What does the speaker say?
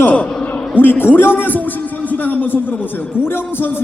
우리 고령에서 오신 선수단 한번 손 들어보세요. 고령 선수.